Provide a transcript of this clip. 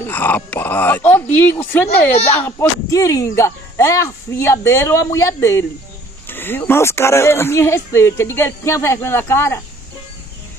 Rapaz. Eu digo, sem medo, a raposa Tiringa é a filha dele ou a mulher dele. Viu? Mas os caras. Ele me respeita. Diga, ele tinha vergonha na cara.